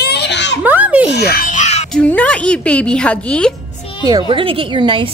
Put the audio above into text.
Mommy! Do not eat baby Huggy. Here, we're going to get your nice